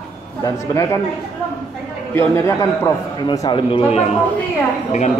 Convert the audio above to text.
Dan sebenarnya kan pionirnya kan Prof. Emil Salim dulu yang dengan.